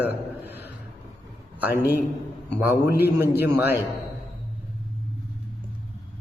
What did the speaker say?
आणि माऊली म्हणजे माय.